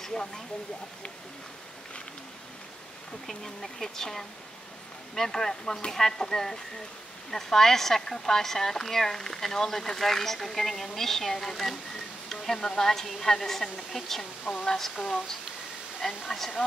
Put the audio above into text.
For me. Cooking in the kitchen. Remember when we had the fire sacrifice out here and all the devotees were getting initiated, and Hemavati had us in the kitchen, all us girls. And I said, oh,